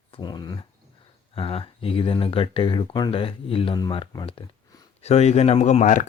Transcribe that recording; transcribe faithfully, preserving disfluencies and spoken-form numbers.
Phone. ಹಾಂ, ಈಗ ಇದನ್ನು ಗಟ್ಟಿಯಾಗಿ ಹಿಡ್ಕೊಂಡು ಇಲ್ಲೊಂದು ಮಾರ್ಕ್ ಮಾಡ್ತೇನೆ. ಸೊ ಈಗ ನಮ್ಗೆ ಮಾರ್ಕ್.